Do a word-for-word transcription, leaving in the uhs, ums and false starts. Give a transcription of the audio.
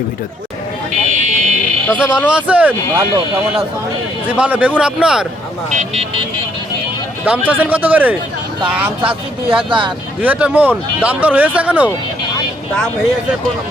Video. চাচা ভালো আছেন? ভালো, কেমন আছো? জি ভালো। বেগুন আপনার? আমার। দাম চাচ্ছেন কত করে? দাম চাচ্ছি দুই হাজার। দুই হাজার মন। দাম দর হয়েছে কেন? দাম হয়েছে।